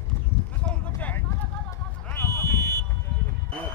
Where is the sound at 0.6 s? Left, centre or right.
Left.